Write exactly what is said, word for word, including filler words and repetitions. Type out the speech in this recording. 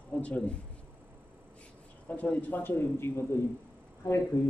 천천히 천천히 천천히 움직이면서 이 팔의 근육.